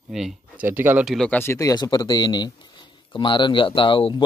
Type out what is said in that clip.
Nih, jadi kalau di lokasi itu ya seperti ini. Kemarin nggak tahu.